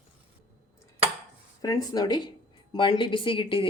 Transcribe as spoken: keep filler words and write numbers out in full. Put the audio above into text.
Friends ನೋಡಿ, ಬಾಣಲಿ ಬಿಸಿಗಿಟ್ಟಿದ್ದೀನಿ.